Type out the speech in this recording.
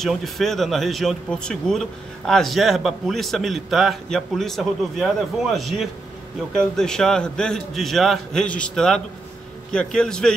Região de Feira, na região de Porto Seguro, a Agerba, a Polícia Militar e a Polícia Rodoviária vão agir. E eu quero deixar desde já registrado que aqueles veículos